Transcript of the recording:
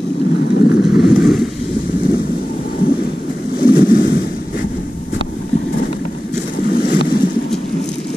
(no speech)